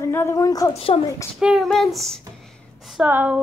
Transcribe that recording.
Another one called Summer Experiments. So.